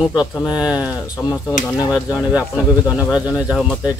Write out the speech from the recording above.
ମୁଁ ପ୍ରଥମେ ସମସ୍ତଙ୍କୁ ଧନ୍ୟବାଦ ଜଣେଇବି, ଆପଣଙ୍କୁ ବି ଧନ୍ୟବାଦ ଜଣେଇବି, ଯାହା ମୋତେ।